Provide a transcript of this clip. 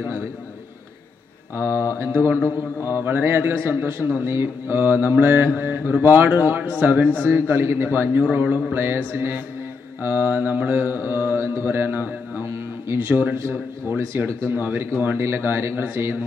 പറ്റുന്നത്. എന്തുകൊണ്ടും വളരെയധികം സന്തോഷം തോന്നി. നമ്മളെ ഒരുപാട് സെവൻസ് കളിക്കുന്ന ഇപ്പോൾ 500ഓളം പ്ലെയേഴ്സിനെ നമ്മൾ എന്തു പറയാനാ ഇൻഷുറൻസ് പോളിസി എടുക്കുന്നു, അവർക്ക് വേണ്ടിയുള്ള കാര്യങ്ങൾ ചെയ്യുന്നു.